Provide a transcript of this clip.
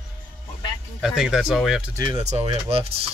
We're back in I think that's all we have to do. That's all we have left.